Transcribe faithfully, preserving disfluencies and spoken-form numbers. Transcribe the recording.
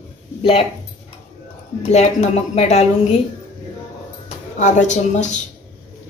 Black black नमक मैं डालूंगी आधा चम्मच।